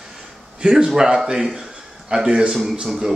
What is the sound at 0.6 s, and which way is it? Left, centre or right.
A man's voice, right.